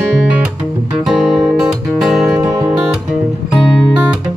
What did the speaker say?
(no speech)